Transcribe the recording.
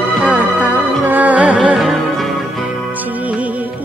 あ。